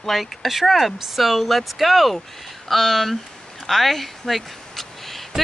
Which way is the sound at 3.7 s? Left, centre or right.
Centre.